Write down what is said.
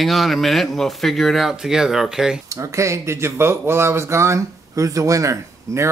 Hang on a minute and we'll figure it out together, okay? Okay, did you vote while I was gone? Who's the winner?